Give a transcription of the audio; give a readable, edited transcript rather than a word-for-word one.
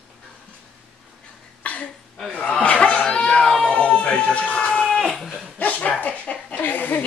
All right, now the whole thing just smash.